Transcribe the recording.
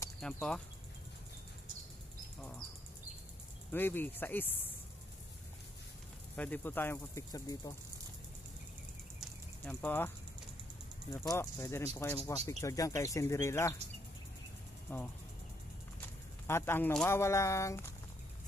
Yan po. Oh. 9, 6. Pwede po tayong pa-picture dito. Yan po ah. Yan po, pwede rin po kayo magpa-picture dyan kay Cinderella. Oh. At ang nawawalang